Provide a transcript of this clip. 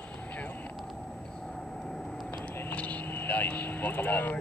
2. Nice. Welcome home.